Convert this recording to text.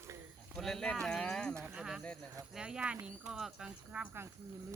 พูดเล่นๆนะนะครับพูดเล่นๆนะครับ แล้วย่าหนิงก็กลางค่ำกลางคืน